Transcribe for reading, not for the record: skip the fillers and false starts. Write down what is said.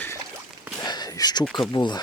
І щука була.